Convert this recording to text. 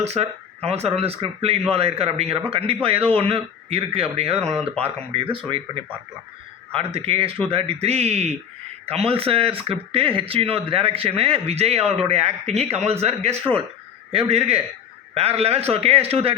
Kamal sir வந்து ஸ்கிரிப்டில் involve ஆயிருக்கார் அப்படிங்கிறப்ப கண்டிப்பாக ஏதோ ஒன்று இருக்குது அப்படிங்கிறத நம்மளால் வந்து பார்க்க முடியுது. ஸோ வெயிட் பண்ணி பார்க்கலாம். அடுத்து KS 233, Kamal sir script, H Vinoth direction, Vijay அவர்களுடைய acting, Kamal sir guest role எப்படி இருக்குது? வேறு level. So KS 230.